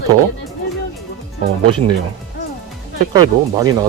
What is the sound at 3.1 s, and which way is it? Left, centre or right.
Speech, centre.